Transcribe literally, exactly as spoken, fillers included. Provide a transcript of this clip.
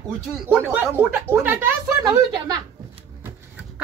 Hujui kama kama Uta- Utateswa na huyu jamaa.